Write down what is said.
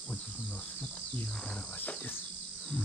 お辞儀をするという習わしです。